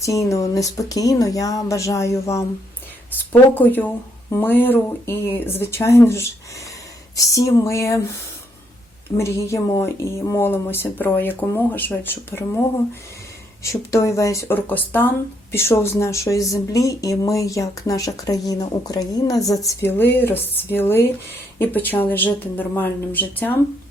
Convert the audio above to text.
Постійно неспокійно. Я бажаю вам спокою, миру і, звичайно ж, всі ми мріємо і молимося про якомога швидшу перемогу, щоб той весь Оркостан пішов з нашої землі, і ми, як наша країна Україна, зацвіли, розцвіли і почали жити нормальним життям.